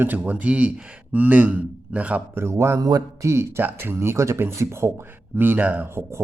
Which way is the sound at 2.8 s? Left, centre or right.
Right.